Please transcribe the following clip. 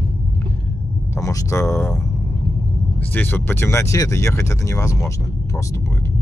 Потому что здесь вот по темноте это ехать это невозможно просто будет.